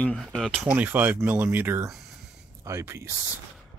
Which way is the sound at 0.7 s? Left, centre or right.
Right.